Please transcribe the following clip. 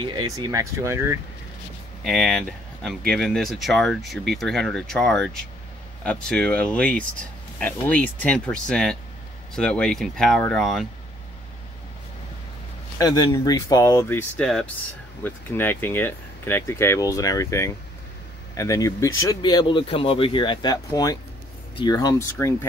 AC Max 200, and I'm giving this a charge, your B300 a charge, up to at least 10%, so that way you can power it on. And then refollow these steps with connecting it, connect the cables and everything. And then you should be able to come over here at that point to your home screen.